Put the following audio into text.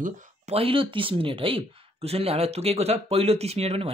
पहिलो 30 मिनट है। क्वेसनले हामीलाई तोकेको छ पहिलो 30 मिनट पनि।